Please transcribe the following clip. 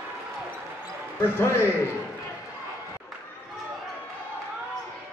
For three.